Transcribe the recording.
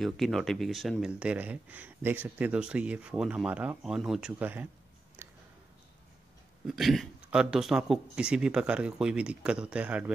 की नोटिफिकेशन मिलते रहे। देख सकते हैं दोस्तों, ये फ़ोन हमारा ऑन हो चुका है। और दोस्तों, आपको किसी भी प्रकार की कोई भी दिक्कत होता है हार्डवेयर।